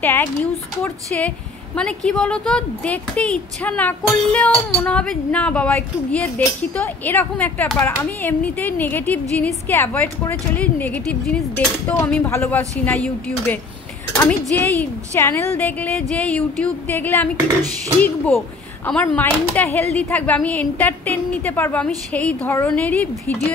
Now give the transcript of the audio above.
Tag use করছে, মানে কি বলতো, দেখতে ইচ্ছা না করলেও মনে হবে না বাবা একটু গিয়ে দেখি তো, এরকম একটা ব্যাপার। আমি এমনিতেই নেগেটিভ জিনিসকে অ্যাভয়েড করে চলি, নেগেটিভ জিনিস দেখতেও আমি ভালোবাসি না ইউটিউবে। আমি যেই চ্যানেল দেখলে, যে ইউটিউব দেখলে আমি কিছু শিখবো, আমার মাইন্ডটা হেলদি থাকবে, আমি এন্টারটেন নিতে পারবো, আমি সেই ধরনেরই ভিডিও।